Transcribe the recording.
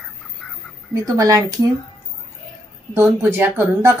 मी तुम्हाला आणखी 2 भुजिया करून दाखवते.